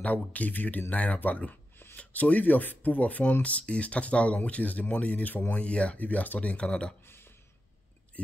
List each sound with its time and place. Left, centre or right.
0.0 s speech: left
6.5 s speech: centre
7.1 s a sound: left